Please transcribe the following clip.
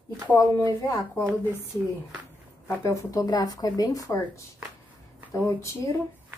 E colo no EVA. A cola desse papel fotográfico é bem forte. Então, eu tiro.